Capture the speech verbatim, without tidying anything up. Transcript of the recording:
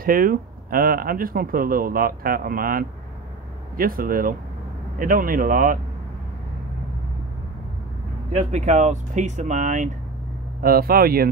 Two, uh, I'm just gonna put a little Loctite on mine. Just a little. It don't need a lot. Just because peace of mind. Uh, for all you.